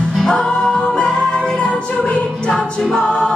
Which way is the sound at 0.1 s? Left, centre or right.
Centre.